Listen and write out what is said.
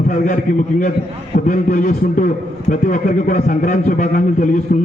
ప్రసాద్ గారికి ముఖ్యంగా కృతజ్ఞతలు తెలియజేసుకుంటూ ప్రతి ఒక్కరికి కూడా సంక్రాంతి శుభాకాంక్షలు తెలియజేసుకుంటున్నాం.